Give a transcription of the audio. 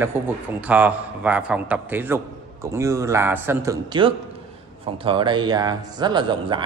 Là khu vực phòng thờ và phòng tập thể dục cũng như là sân thượng trước. Phòng thờ ở đây rất là rộng rãi.